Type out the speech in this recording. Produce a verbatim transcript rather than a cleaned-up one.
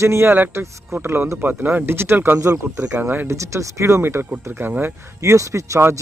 ஜெனியா electric ஸ்கூட்டரில் வந்து பார்த்தீங்கன்னா digital console கொடுத்துருக்காங்க, digital speedo metre கொடுத்துருக்காங்க, யூஎஸ்பி சார்ஜர்.